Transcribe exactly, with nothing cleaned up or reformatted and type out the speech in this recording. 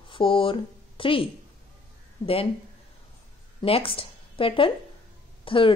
four, three. Then next pattern, third.